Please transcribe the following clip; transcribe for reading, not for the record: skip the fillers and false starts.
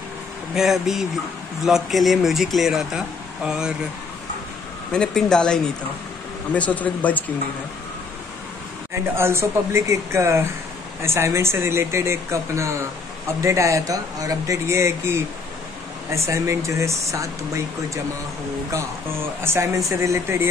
मैं अभी व्लॉग के लिए म्यूजिक ले रहा था और मैंने पिन डाला ही नहीं था। मैं सोच रहा कि बज क्यों नहीं रहा। And also public एक असाइनमेंट से रिलेटेड एक अपना अपडेट आया था और अपडेट ये है कि असाइनमेंट जो है 7 मई को जमा होगा। तो असाइनमेंट से रिलेटेड ये।